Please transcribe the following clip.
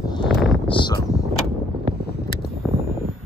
So.